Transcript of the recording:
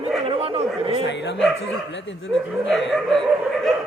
दगड वाटा होतं रे. साईला माणसं झोपल्या, त्यांचं लग्न नाही.